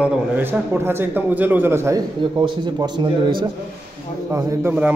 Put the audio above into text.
हुने रहेछ। कोठा चाहिँ एकदम उज्यालो उज्यालो छ है। यो कौसी चाहिँ पर्सनली रहेछ। एकदम राम्रो।